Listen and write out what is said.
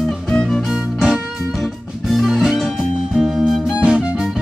(no speech)